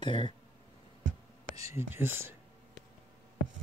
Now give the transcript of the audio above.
There. She just.